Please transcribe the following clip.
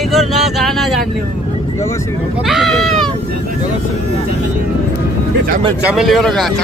ନା ଗାଁ ନା ଜାଣିନି। ଚାମେଲି ଘର ଗାଁ।